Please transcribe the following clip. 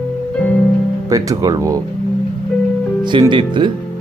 பெற்றுக்கொள்வோம். சிந்தித்து.